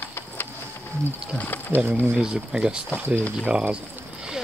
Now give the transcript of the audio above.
Gyerünk, nézzük meg ezt a régi házat.